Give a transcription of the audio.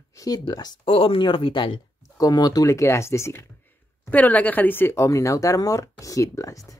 Heatblast o Omni Orbital, como tú le quieras decir. Pero la caja dice Omninaut Armor Heatblast.